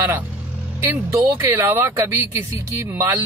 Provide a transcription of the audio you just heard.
इन दो के अलावा कभी किसी की माली।